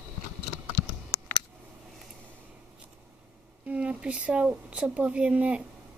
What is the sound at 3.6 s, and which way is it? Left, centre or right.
A woman's voice, right.